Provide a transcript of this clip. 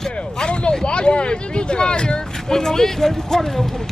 I don't know why you went in the dryer and went.